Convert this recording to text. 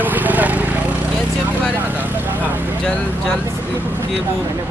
Calcium के बारे में था, जल के वो।